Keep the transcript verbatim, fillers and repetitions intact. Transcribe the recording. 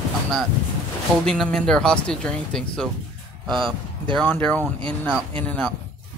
I'm not holding them in their hostage or anything. So uh, they're on their own, in and out, in and out.